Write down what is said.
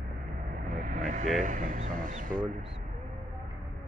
Vamos ver como é que é, como são as folhas.